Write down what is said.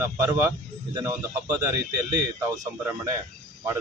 ಪರ್ವ. ಇದನ್ನು ಒಂದು ಹಬ್ಬದ ರೀತಿಯಲ್ಲಿ ತಾವು ಸಂಭ್ರಮಣೆ.